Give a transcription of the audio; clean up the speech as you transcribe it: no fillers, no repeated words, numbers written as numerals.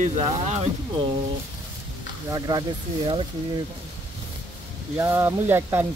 Ah, muito bom. E agradecer ela que... E a mulher que está.